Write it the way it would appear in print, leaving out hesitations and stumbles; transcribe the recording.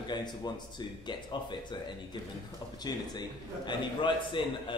Going to want to get off it at any given opportunity, and he writes in a